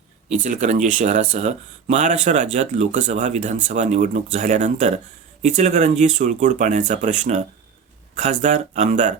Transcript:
इचलकरंजी शहरासह महाराष्ट्र राज्यात लोकसभा, विधानसभा निवडणूक झाल्यानंतर इचलकरंजी सुळकूड पाण्याचा प्रश्न खासदार, आमदार.